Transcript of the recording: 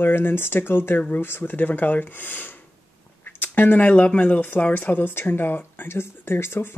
And then stickled their roofs with a different color. And then I love my little flowers, how those turned out. They're so fun.